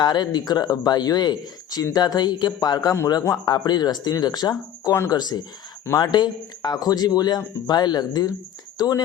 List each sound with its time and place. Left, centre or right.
0.0 s speech: left